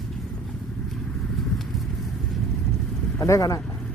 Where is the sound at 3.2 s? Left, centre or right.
Left.